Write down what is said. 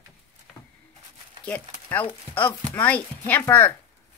Get out of my hamper.